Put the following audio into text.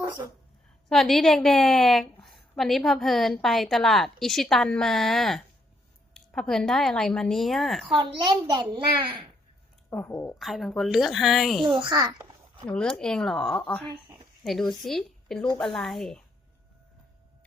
สวัสดีเด็กๆ วันนี้พาเพลินไปตลาดอิชิตันมาพาเพลินได้อะไรมาเนี่ย ของเล่นเด่นหน้า โอ้โห ใครเป็นคนเลือกให้ หนูค่ะ หนูเลือกเองเหรออ๋อ ใช่ค่ะ ไหนดูซิเป็นรูปอะไร